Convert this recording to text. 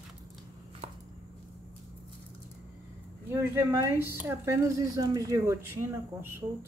E os demais é apenas exames de rotina, consulta.